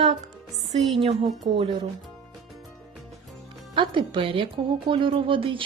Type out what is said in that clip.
Так, синього кольору. А тепер якого кольору водичка?